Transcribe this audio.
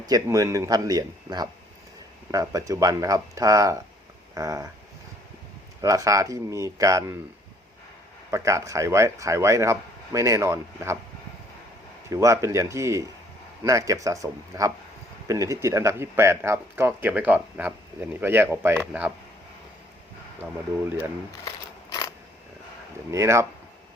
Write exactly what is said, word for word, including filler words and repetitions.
เจ็ดหมื่นหนึ่งพัน เหรียญนะครับณปัจจุบันนะครับถ้า ราคาที่มีการ ประกาศขายไว้ขายไว้นะครับ ไม่แน่นอนนะครับ ถือว่าเป็นเหรียญที่ น่าเก็บสะสมนะครับ เป็นเหรียญที่ติดอันดับที่แปดนะครับ ก็เก็บไว้ก่อนนะครับเหรียญนี้ก็แยกออกไปนะครับ เรามาดูเหรียญ เหรียญนี้นะครับ